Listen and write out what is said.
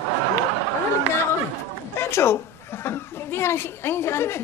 Bumalik na ako eh. And so? Hindi nga, ayun si Alex.